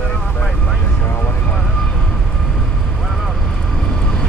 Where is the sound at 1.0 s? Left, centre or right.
Left.